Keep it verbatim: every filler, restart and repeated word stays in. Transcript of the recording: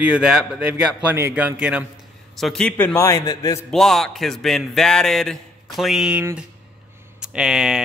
View of that, but they've got plenty of gunk in them. So keep in mind that this block has been vatted, cleaned, and